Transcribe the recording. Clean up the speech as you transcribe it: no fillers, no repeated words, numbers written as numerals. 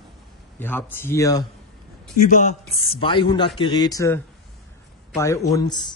Ihr habt hier über 200 Geräte bei uns.